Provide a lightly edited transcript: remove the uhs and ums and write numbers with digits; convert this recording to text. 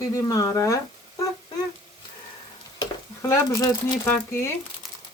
Mare. Chleb żytni taki.